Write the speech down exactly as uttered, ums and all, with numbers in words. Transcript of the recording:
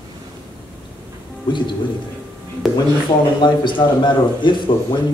We could do anything. When you fall in life, it's not a matter of if, but when.